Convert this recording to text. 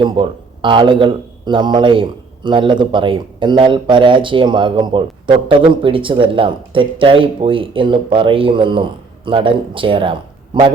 ആളുകൾ നമ്മളെയും നല്ലത് പറയും. എന്നാൽ പരാജയമാകുമ്പോൾ തൊട്ടതും പിടിച്ചതെല്ലാം തെറ്റായിപ്പോയി എന്ന് പറയുമെന്നും നടൻ ജയറാം.